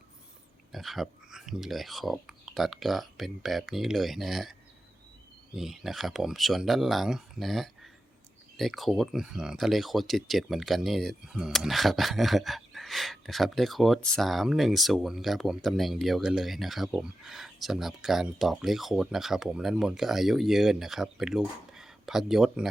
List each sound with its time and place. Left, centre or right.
0.7 s speech: centre
5.5 s speech: centre